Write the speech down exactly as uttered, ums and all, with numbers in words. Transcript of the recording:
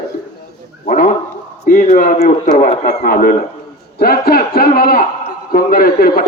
म्हणून तीन वेळा मी उत्तर भारतात आलेलो आहे. चल चल चल मला सुंदर.